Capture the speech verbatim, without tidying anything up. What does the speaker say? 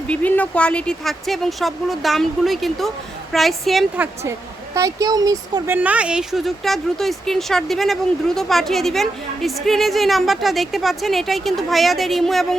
বিভিন্ন কোয়ালিটি থাকছে এবং সবগুলো দামগুলোই কিন্তু প্রায় সেম থাকছে, তাই কেউ মিস করবেন না এই সুযোগটা। দ্রুত স্ক্রিনশট দিবেন এবং দ্রুত পাঠিয়ে দিবেন। স্ক্রিনে যে নাম্বারটা দেখতে পাচ্ছেন, এটাই কিন্তু ভাইয়াদের ইমো এবং।